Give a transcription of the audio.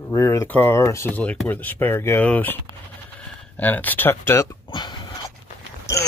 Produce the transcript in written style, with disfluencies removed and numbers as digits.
Rear of the car, this is like where the spare goes, and it's tucked up.